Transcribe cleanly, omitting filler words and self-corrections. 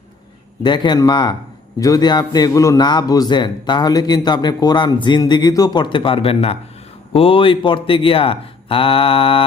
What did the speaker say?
দেখেন মা, যদি আপনি এগুলো না বুঝেন তাহলে কিন্তু আপনি কোরআন জিন্দিগিতেও পড়তে পারবেন না। ওই পড়তে গিয়া।